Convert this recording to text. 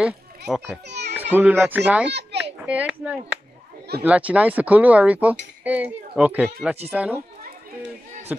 Okay. Sukulu Lachinayi? Lachinayi. Lachinayi sukulu alipo? Eh. Okay. Lachisanu?